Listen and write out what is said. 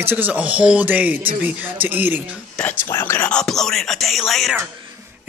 It took us a whole day to eating. That's why I'm gonna upload it a day later.